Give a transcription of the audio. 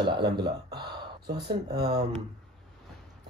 Alhamdulillah. So Hassan,